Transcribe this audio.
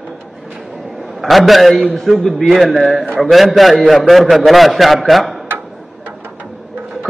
Hadda ay igu soo gudbiyeen xogeynta iyo habdhowrka golaha shacabka.